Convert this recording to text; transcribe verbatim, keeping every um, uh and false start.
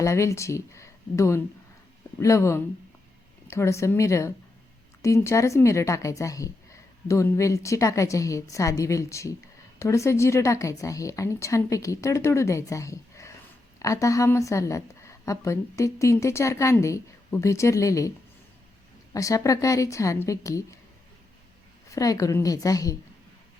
वेलची, दोन लवंग, थोडंसं मिरं, तीन चारच मिरं टाकायचं आहे, दोन वेलची टाकायची आहेत, साधी वेलची, थोडंसं जिरं टाकायचं आहे आणि छानपैकी तडतडू द्यायचं आहे. आता हा मसाल्यात आपण ते तीन ते चार कांदे उभे चिरलेले अशा प्रकारे छानपैकी फ्राय करून घ्यायचा आहे.